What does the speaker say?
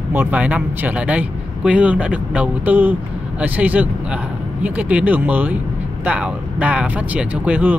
Một vài năm trở lại đây, quê hương đã được đầu tư xây dựng những cái tuyến đường mới, tạo đà phát triển cho quê hương.